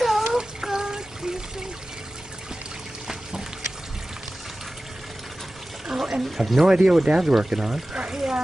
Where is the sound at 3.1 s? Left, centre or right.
Centre.